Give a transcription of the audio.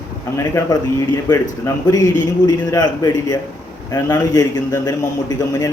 അങ്ങനെയൊക്കെയാണ് പറയുന്നത്. EDനെ പേടിച്ചിട്ട്. നമുക്കൊരു EDനും കൂടിനും ഒരാൾക്കും പേടിയില്ല എന്നാണ് വിചാരിക്കുന്നത്. എന്തായാലും മമ്മൂട്ടി കമ്പനി.